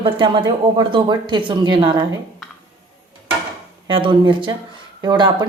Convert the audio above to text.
त्यामध्ये ओबडधोबड ठेचून घेणार आहे. ह्या दोन मिरच्या एवढा आपण.